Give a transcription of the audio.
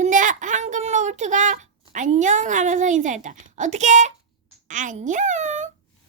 근데 황금 로보트가 안녕 하면서 인사했다. 어떻게? 안녕.